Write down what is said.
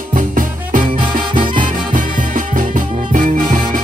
(no speech)